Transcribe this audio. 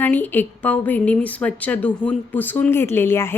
आणि एक पाव भेंडी मी स्वच्छ धुवून पुसून घेतलेली आहे.